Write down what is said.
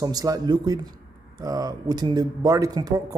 Some slight liquid within the body.